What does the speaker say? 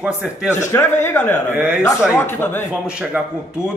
Com certeza. Se inscreve aí, galera. Dá É isso aí. choque também. Vamos chegar com tudo.